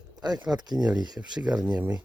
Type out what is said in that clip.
Ale klatki nie liche, przygarniemy.